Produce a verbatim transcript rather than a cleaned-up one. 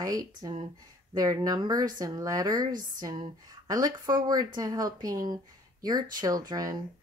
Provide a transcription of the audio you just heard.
And their numbers and letters, and I look forward to helping your children.